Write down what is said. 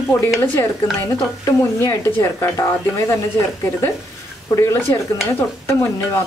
പൊടികൾ ചേർക്കുന്നതിന് തൊട്ട് മുന്നേ ആയിട്ട് ചേർക്കാം കേട്ടോ, ആദ്യമേ തന്നെ ചേർക്കരുത്. പൊടികൾ ചേർക്കുന്നതിന് തൊട്ട് മുന്നേ.